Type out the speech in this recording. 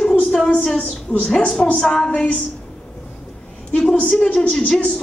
Circunstâncias, os responsáveis, e consiga, diante disto,